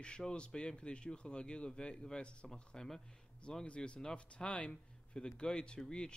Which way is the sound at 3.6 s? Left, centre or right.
Left.